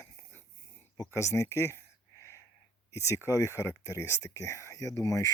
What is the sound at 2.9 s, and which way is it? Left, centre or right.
Speech, left.